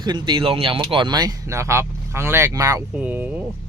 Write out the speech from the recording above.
ขึ้นตีลงอย่างเมื่อก่อนไหมนะครับ ครั้งแรกมาโอ้โห